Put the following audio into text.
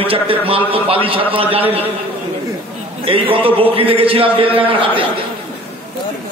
চারটে মাল তো পালিশ আপনারা জানেন। এই গত বকরি দেখেছিলাম বেলডাঙ্গার হাটে।